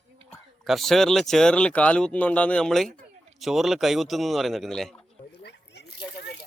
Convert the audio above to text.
കർഷകരിൽ ചേറിൽ കാലുകുത്തുന്നോണ്ടാണ് നമ്മൾ ചോറിൽ കൈകുത്തുന്നെന്ന് പറയുന്നത് നിൽക്കുന്നില്ലേ?